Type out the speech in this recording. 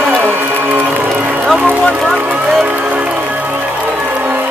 Number 100, baby!